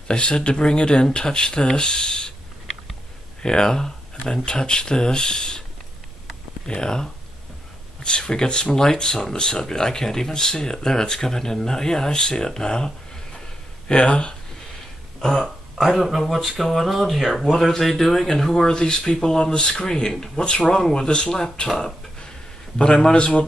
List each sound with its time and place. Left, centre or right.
0.1 s speech: left
3.4 s speech: centre
6.7 s speech: centre
8.3 s speech: centre
15.1 s speech: centre
21.6 s speech: centre
22.8 s speech: centre